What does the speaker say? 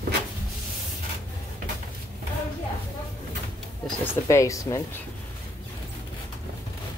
This is the basement.